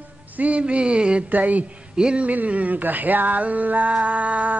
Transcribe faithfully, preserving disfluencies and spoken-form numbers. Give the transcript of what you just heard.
سيبيتي إن منك يا الله.